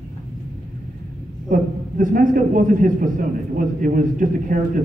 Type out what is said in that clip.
But this mascot wasn't his persona. It was just a character.